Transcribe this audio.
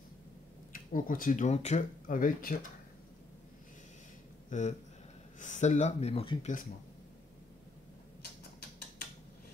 On continue donc avec celle-là, mais il manque une pièce, moi.